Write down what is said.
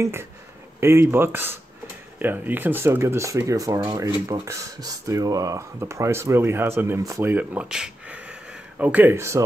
80 bucks. Yeah, you can still get this figure for around 80 bucks. It's still, the price really hasn't inflated much. Okay, so.